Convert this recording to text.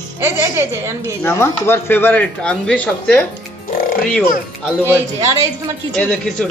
এই যে, এই যে, এই যে, আনবি, এই যে। না মা, তোমার ফেভারিট আনবি, সবচেয়ে প্রিয় আলু ভাজি। আর এই যে তোমার খিচুড়ি। এই যে খিচুড়ি।